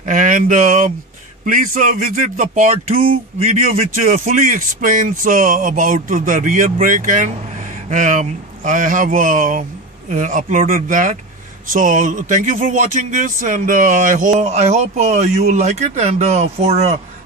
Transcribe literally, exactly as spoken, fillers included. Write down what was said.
And uh, please uh, visit the part two video, which uh, fully explains uh, about the rear brake end. Um, I have uh, uh, uploaded that. So thank you for watching this, and uh, I hope I hope uh, you will like it. And uh, for uh,